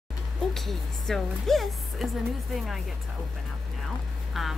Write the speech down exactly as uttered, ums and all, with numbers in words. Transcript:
Okay, so this is a new thing I get to open up now. Um,